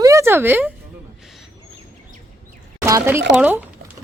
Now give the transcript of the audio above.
তুমিও যাবে? তাড়াতাড়ি করো।